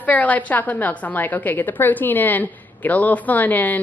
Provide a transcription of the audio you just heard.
Fairlife chocolate milk. So I'm like, okay, get the protein in, get a little fun in.